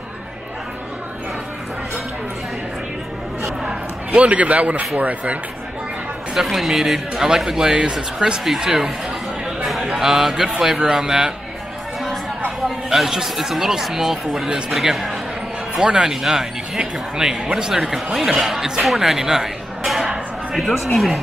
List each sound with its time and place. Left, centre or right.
3.6 s a man's voice: right
6.3 s a man's voice: centre
12.6 s a man's voice: centre
18.9 s a sound: centre